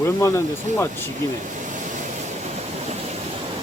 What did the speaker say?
오랜만에 하는데 손맛 죽이네.